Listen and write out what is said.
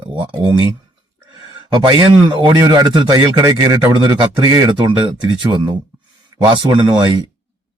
ഓങ്ങി. അപ്പൊ പയ്യൻ ഓടി ഒരു അടുത്തൊരു തയ്യൽക്കടയിൽ കയറിയിട്ട് അവിടുന്ന് ഒരു കത്രിക എടുത്തുകൊണ്ട് തിരിച്ചു വന്നു. വാസുവണ്ണനുമായി.